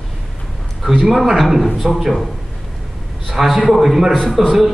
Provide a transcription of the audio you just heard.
거짓말만 하면 너무 속죠. 사실과 거짓말을 섞어서.